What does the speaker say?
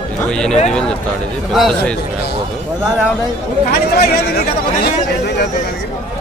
28,000 చెప్తాడు. ఇది పెద్ద సైజు మేకపోతు.